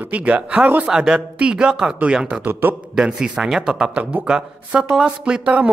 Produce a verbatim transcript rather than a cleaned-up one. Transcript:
Tiga, harus ada tiga kartu yang tertutup dan sisanya tetap terbuka setelah splitter.